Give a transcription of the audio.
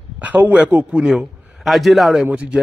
Ó wù ẹ́ kó kú ni o. Ajé láàárọ̀ ẹ̀ mo ti jẹ.